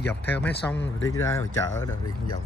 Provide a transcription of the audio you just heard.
Dọc theo mấy sông rồi đi ra ngoài chợ rồi đi vòng.